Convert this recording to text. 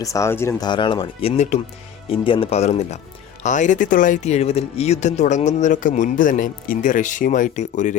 സാഹചര്യം ധാരാളമാണ്. എന്നിട്ടും ഇന്ത്യ അന്ന് പതറുന്നില്ല. 1970-ൽ ഈ യുദ്ധം തുടങ്ങുന്നതിനൊക്കെ മുൻപ് തന്നെ ഇന്ത്യ റഷ്യയുമായിട്ട് ഒരു